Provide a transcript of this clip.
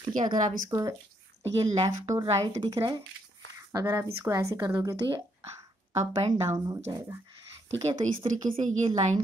ठीक है। अगर आप इसको, ये लेफ्ट और राइट दिख रहा है, अगर आप इसको ऐसे कर दोगे तो ये up and down हो जाएगा, ठीक है। तो इस तरीके से ये लाइन।